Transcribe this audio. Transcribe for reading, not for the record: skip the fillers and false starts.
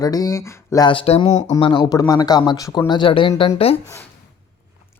Already last time ఇప్పుడు మన కామాక్షికున్న జడ ఏంటంటే.